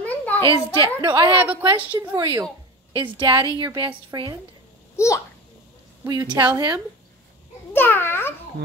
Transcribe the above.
No, I have a question for you. Is Daddy your best friend? Yeah. Will you tell him? Dad.